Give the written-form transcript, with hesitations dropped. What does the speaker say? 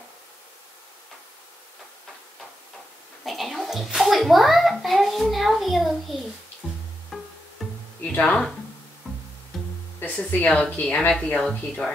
Wait, I don't. Oh, wait, what? I don't even have the yellow key. You don't? This is the yellow key. I'm at the yellow key door.